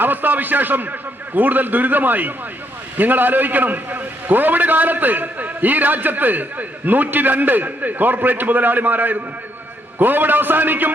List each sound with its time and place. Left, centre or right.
0.0 s a man's voice: right